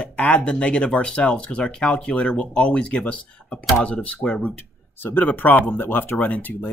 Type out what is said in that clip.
add the negative ourselves because our calculator will always give us a positive square root. So a bit of a problem that we'll have to run into later.